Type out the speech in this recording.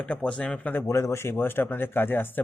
একটা প্রসেস আমি আপনাদের বলে দেবো, সেই প্রসেসটা আপনাদের কাজে আসতে।